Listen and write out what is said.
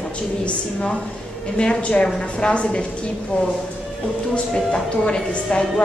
Facilissimo, emerge una frase del tipo: o tu spettatore che stai